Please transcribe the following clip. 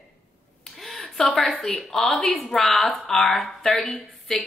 So firstly, all these bras are 36